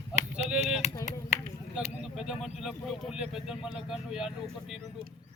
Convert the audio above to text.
అస్సలే లేదు. ఇంతకుముందు పెద్ద మనుషులప్పుడు ఊళ్ళో పెద్ద మళ్ళ కన్ను యాడు 1 2.